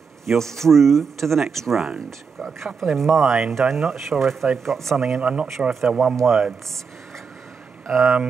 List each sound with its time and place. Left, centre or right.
0.3 s speech: centre
5.2 s speech: centre
5.7 s speech: centre
7.8 s speech: centre